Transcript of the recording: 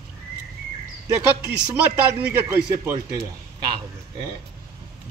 देखा किस्मत आदमी के कैसे पलटेला। का हो गए? हैं?